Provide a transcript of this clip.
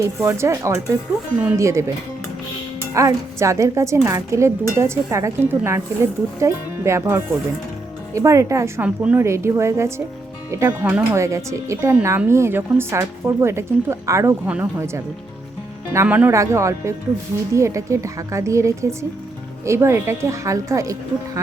এই পর্যায়ে অল্প একটু নুন দিয়ে দেবেন। আর যাদের কাছে নারকেলের দুধ আছে তারা কিন্তু নারকেলের দুধটাই ব্যবহার করবেন। এবার এটা সম্পূর্ণ রেডি হয়ে গেছে, এটা ঘন হয়ে গেছে। এটা নামিয়ে যখন সার্ভ করব এটা কিন্তু আরও ঘন হয়ে যাবে। নামানোর আগে অল্প একটু ঘি দিয়ে এটাকে ঢাকা দিয়ে রেখেছি। এবার এটাকে হালকা একটু ঠান্ডা।